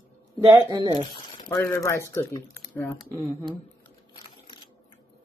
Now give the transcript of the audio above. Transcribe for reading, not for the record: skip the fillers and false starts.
That and this. Or the rice cookie. Yeah. Mm-hmm.